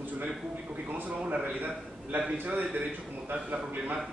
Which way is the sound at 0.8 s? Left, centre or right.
Right.